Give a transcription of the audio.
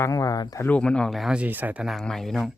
ฟังว่าถ้าลูกมันออกแล้วเราสิใส่ตะนางใหม่พี่น้อง